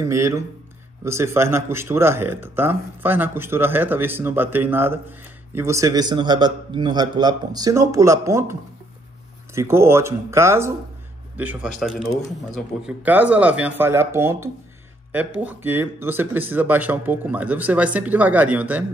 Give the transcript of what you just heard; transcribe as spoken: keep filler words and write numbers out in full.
Primeiro, você faz na costura reta, tá? Faz na costura reta, vê se não bateu em nada. E você vê se não vai, não vai pular ponto. Se não pular ponto, ficou ótimo. Caso, deixa eu afastar de novo, mais um pouquinho. Caso ela venha falhar ponto, é porque você precisa baixar um pouco mais. Aí você vai sempre devagarinho, tá?